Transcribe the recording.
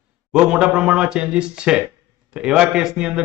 બહુ મોટા પ્રમાણમાં ચેન્જીસ છે, તો એવા કેસની અંદર.